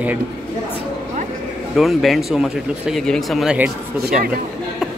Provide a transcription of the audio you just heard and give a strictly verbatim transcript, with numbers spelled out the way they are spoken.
Head. What? Don't bend so much. It looks like you're giving someone a head to the camera.